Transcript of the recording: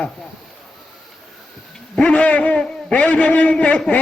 Bunu boynumun.